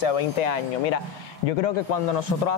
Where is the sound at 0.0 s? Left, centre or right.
Left.